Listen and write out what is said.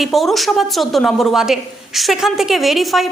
পৌরসভার 14 নম্বর ওয়ার্ডের। সেখান থেকে ভেরিফাই।